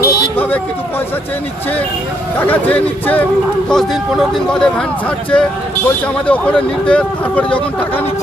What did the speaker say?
মৌখিকভাবে কিছু পয়সা চেয়ে নিচ্ছে, টাকা চেয়ে নিচ্ছে, 10 দিন 15 দিন বাদে ভ্যান ছাড়ছে, বলছে আমাদের ওপরের নির্দেশ। তারপরে যখন টাকা নিচ্ছে।